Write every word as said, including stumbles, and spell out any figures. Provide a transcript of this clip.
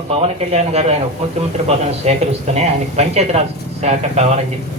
పవన్ కళ్యాణ్ గారు ఆయన ఉప ముఖ్యమంత్రి పదవిని స్వీకరిస్తూనే ఆయనకి పంచాయతీరాజ్ శాఖ కావాలని చెప్పి.